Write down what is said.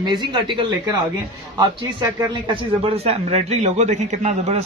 Amazing article लेकर आ गए। आप चीज चेक कर लें कैसी जबरदस्त है। एम्ब्रॉयडरी लोगो देखें कितना जबरदस्त।